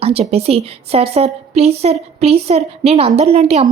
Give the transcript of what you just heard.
అని చెప్పేసి, sir sir please sir please sir, నేను అందరిలాంటి.